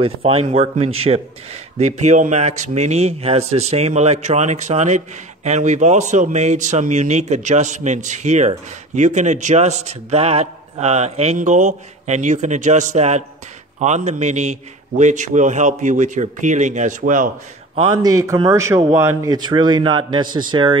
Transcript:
With fine workmanship. The Peelmax Mini has the same electronics on it, and we've also made some unique adjustments here. You can adjust that angle, and you can adjust that on the Mini, which will help you with your peeling as well. On the commercial one, it's really not necessary.